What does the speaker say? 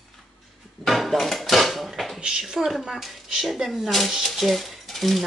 Do formy. Forma 17 na